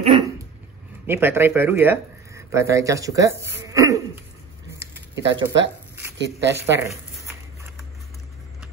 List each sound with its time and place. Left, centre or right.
1.0 s speech: centre
3.6 s cough: centre
5.1 s speech: right
6.6 s a sound: centre